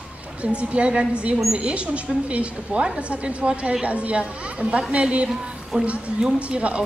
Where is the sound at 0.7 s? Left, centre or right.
Right.